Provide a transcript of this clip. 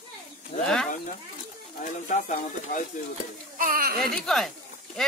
হ্যাঁ? আমি বললাম চাচা আমার তো খাওয়াইতে হইব। এডি কয়।